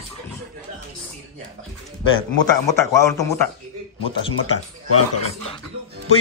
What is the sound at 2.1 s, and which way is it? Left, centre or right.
Speech, centre.